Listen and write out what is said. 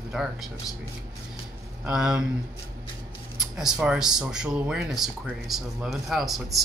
The dark, so to speak. As far as social awareness, Aquarius, so 11th house, let's